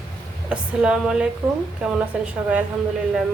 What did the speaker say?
আসসালামু আলাইকুম, কেমন আছেন সবাই? আলহামদুলিল্লাহ।